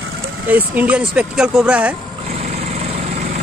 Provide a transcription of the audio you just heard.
इस Indian spectacled cobra है।